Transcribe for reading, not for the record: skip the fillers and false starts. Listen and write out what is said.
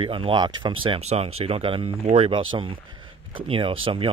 Unlocked from Samsung, so you don't got to worry about some young